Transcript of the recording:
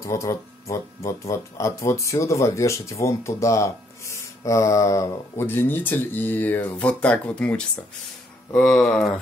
Вот от вот сюда вешать вон туда удлинитель и вот так вот мучиться.